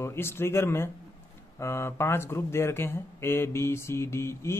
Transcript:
तो इस ट्रिगर में 5 ग्रुप दे रखे हैं, A B C D E।